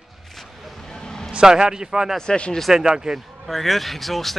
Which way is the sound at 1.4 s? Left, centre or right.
Centre.